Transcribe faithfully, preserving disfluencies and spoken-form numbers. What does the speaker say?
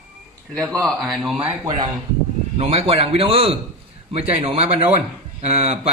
แล้วก็อ่าหน่อไม้กวรัง หน่อไม้กวรังพี่น้องเออไม่ใช่หน่อไม้บ้านเราอ่ะอ่า